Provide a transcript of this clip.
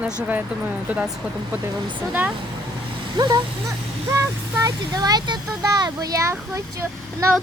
Живе, я думаю, туди сходимо, подивимося. Туда? Ну да. Ну, да, кстати, давайте туди, бо я хочу на.